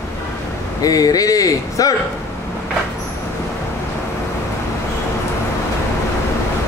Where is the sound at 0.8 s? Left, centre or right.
Left.